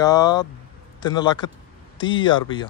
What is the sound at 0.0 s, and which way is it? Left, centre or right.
A man's voice, centre.